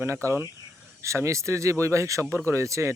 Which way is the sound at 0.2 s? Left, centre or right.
Right.